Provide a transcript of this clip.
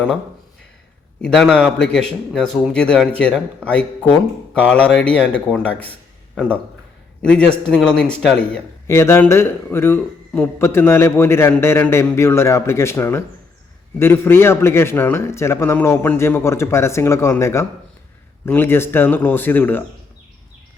കാണാം. ഇതാണ് ആ ആപ്ലിക്കേഷൻ. ഞാൻ സൂം ചെയ്ത് കാണിച്ചു തരാം. Icon caller ID and contacts കണ്ടോ? ഇത് ജസ്റ്റ് നിങ്ങളൊന്ന് ഇൻസ്റ്റാൾ ചെയ്യുക. ഏതാണ്ട് ഒരു 34.22 MB ഉള്ളൊരു ആപ്ലിക്കേഷനാണ്. ഇതൊരു ഫ്രീ ആപ്ലിക്കേഷനാണ്. ചിലപ്പോൾ നമ്മൾ ഓപ്പൺ ചെയ്യുമ്പോൾ കുറച്ച് പരസ്യങ്ങളൊക്കെ വന്നേക്കാം. നിങ്ങൾ ജസ്റ്റ് അതൊന്ന് ക്ലോസ് ചെയ്ത് വിടുക.